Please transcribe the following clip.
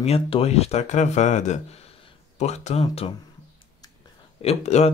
Minha torre está cravada. Portanto, eu